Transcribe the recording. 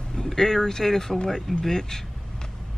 You irritated for what, you bitch?